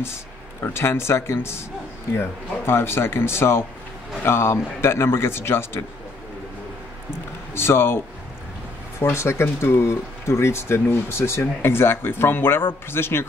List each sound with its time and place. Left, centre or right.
0.7 s speech: left
7.5 s speech: left
9.0 s speech: left